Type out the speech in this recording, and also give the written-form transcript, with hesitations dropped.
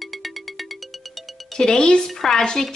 Today's project